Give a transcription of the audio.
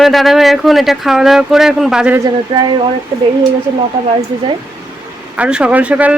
দাদাভাই এখন এটা খাওয়া দাওয়া করে এখন বাজারে যাবে, প্রায় অনেকটা দেরি হয়ে গেছে, 9টা বাজতে যায়। আরও সকাল সকাল।